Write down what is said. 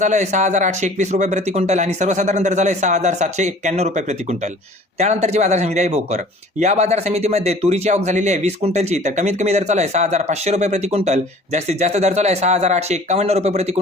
चालू आहे 6821 रुपये प्रति क्विंटल आणि सर्वसाधारण दर चालू आहे 6791 रुपये प्रति क्विंटल. त्यानंतरची बाजार समिती आहे भोकर. या बाजार समितीमध्ये तुरीची आवक झालेली आहे 20 क्विंटलची, तर कमीत कमी दर चालू आहे 6500 रुपये प्रति क्विंटल, जास्तीत जास्त दर चालू आहे 6851 रुपये प्रति.